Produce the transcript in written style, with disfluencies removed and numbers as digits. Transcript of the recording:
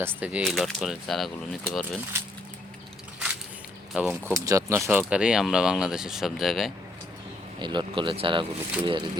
কাছ থেকে এই লটকলের চারাগুলো নিতে পারবেন এবং খুব যত্ন সহকারেই আমরা বাংলাদেশের সব জায়গায় এই লটকলের চারাগুলো কুরিয়ারে।